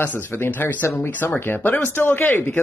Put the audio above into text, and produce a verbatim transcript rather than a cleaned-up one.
Classes for the entire seven-week summer camp, but it was still okay because